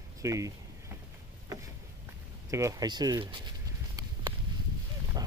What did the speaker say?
所以这个还是。